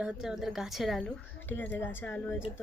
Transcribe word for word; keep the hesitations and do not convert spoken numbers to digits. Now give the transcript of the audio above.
হচ্ছে আমাদের গাছের আলু, ঠিক আছে, গাছের আলু হয়েছে তো।